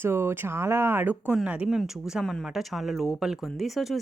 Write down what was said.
So చాలా అడుక్కున్నది మేము చూసామన్నమాట, చాలా లోపలికి ఉంది. సో.